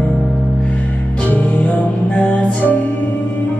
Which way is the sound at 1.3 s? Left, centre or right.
Left.